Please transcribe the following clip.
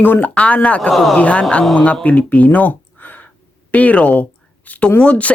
Ingon ana kakugihan ang mga Pilipino. Pero tungod sa